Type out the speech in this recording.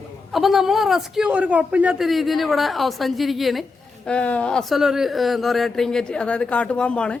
അപ്പം നമ്മൾ റെസ്ക്യൂ ഒരു കുഴപ്പമില്ലാത്ത രീതിയിൽ ഇവിടെ അവസാനിച്ചിരിക്കുകയാണ്. അസലൊരു എന്താ പറയുക ട്രിങ്കറ്റ്, അതായത് കാട്ടുപാമ്പാണ്.